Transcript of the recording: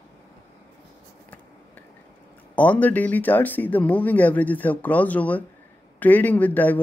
On the daily chart, see the moving averages have crossed over, trading with divergence.